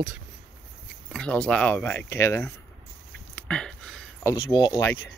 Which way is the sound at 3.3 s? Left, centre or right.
Centre.